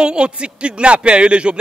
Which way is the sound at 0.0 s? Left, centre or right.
Right.